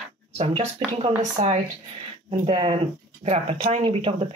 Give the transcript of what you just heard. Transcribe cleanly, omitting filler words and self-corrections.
So I'm just putting on the side and then grab a tiny bit of the